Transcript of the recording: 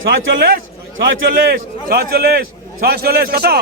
46, 46, 46, 46 কত?